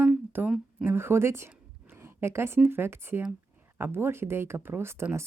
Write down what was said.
То виходить якась інфекція, або орхідейка просто.